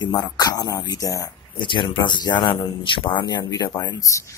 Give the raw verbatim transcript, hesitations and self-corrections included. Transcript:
Die Marokkaner wieder mit ihren Brasilianern und den Spaniern wieder bei uns.